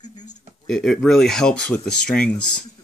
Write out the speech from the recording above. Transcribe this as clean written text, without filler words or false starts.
It really helps with the strings.